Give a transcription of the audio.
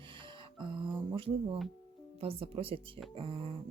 Можливо, вас запросять.